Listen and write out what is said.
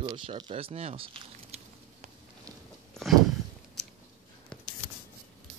Little sharp ass nails.